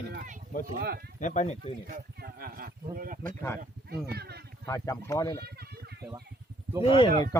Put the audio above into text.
บ่สูงเนี่ยไปเนี่ยคือนี่ มันขาด ขาดจำคอเลยแหละ แต่ว่า นี่ไง